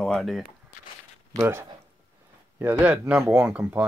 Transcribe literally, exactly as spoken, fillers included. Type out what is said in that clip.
No idea. But yeah, that number one complaint.